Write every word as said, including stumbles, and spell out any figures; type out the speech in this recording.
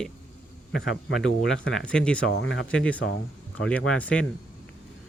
นะครับมาดูลักษณะเส้นที่สองนะครับ เส้นที่ สอง เขาเรียกว่าเส้น